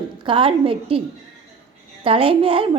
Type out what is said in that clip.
கால் மெட்டி. தலைமேல்.